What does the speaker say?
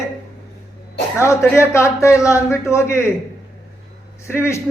ನಾವು ತಡೆಯೋಕ್ಕಾಗ್ತಾ ಇಲ್ಲ ಅಂದ್ಬಿಟ್ಟು ಹೋಗಿ ಶ್ರೀ ವಿಷ್ಣು.